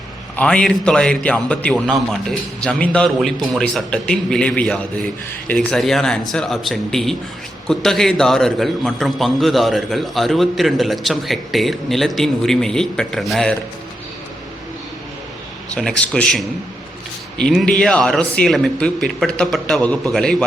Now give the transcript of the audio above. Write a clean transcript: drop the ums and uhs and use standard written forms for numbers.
1951ஆம் ஆண்டு ஜமீன்தார் ஒழிப்பு முறை சட்டத்தின் விளைவு யாது? இதுக்கு சரியான answer option D, குத்தகைதாரர்கள் மற்றும் பங்குதாரர்கள் 62 லட்சம் ஹெக்டேர் நிலத்தின் உரிமையை பெற்றனர். So next question, இந்திய அரசியலமைப்பு பிற்படுத்தப்பட்ட வகுப்புகளை